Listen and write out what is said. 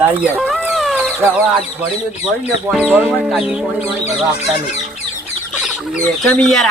યાર. એટલે હવે આજ ભરી લે, ભરી લે પાણી, બરોબર? કાલથી પાણી પાણી ભરવા આપતા નહીં. એ ચમ યાર.